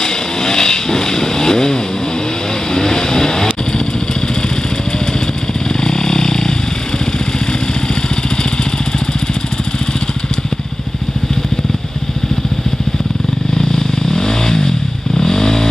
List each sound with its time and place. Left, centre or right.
0.0 s vehicle: centre
5.7 s vehicle: left
13.6 s vehicle: centre